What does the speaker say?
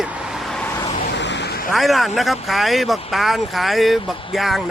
หลายร้านนะครับ ขายบักตาลขายบักยาง